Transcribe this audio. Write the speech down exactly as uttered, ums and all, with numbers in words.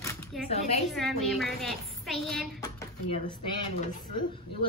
So Yeah, because you basically, remember that stand. Yeah, the stand was, it was.